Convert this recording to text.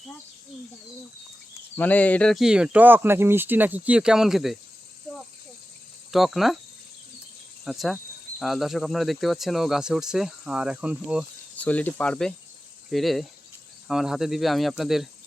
মানে এটার কি টক নাকি মিষ্টি নাকি কি, কেমন খেতে? টক না? আচ্ছা, দর্শক আপনারা দেখতে পাচ্ছেন ও গাছে উঠছে, আর এখন ও সলিটি পারবে, পেরে আমার হাতে দিবে। আমি আপনাদের